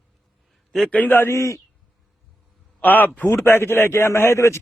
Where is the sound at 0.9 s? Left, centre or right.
Left.